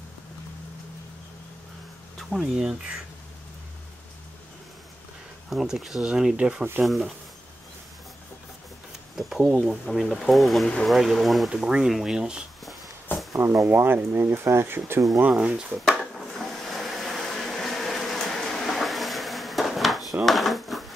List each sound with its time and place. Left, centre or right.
2.1 s speech: centre
5.5 s speech: centre
9.1 s speech: centre
13.7 s speech: right
15.3 s speech: centre
16.1 s a sound: centre
20.2 s drawer open or close: centre